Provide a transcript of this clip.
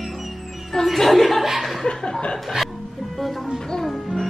깜짝이야. 예쁘다. 응.